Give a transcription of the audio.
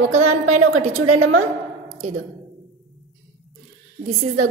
ఒకదానిపైన ఒకటి చూడండి అమ్మా. ఇదో this is the.